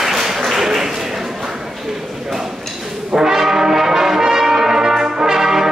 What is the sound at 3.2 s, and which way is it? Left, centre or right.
Brass instrument, centre.